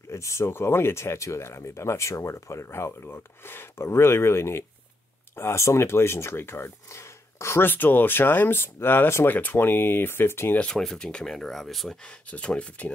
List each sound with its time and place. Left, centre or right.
0.1 s speech: left
7.7 s speech: left
10.6 s speech: centre
12.3 s speech: left